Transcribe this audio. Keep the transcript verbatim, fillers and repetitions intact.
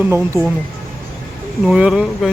ഉണ്ടാവും തോന്നുന്നു. New year.